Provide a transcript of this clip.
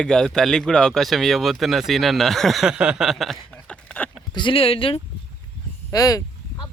కాదు, తల్లికి కూడా అవకాశం ఇవ్వబోతున్న సీనన్న. కుసిలి చూడు. ఏ.